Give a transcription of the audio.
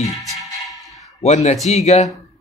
والنتيجة.